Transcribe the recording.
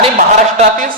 आणि महाराष्ट्रातील.